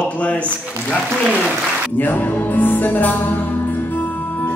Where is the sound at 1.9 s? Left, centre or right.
Left.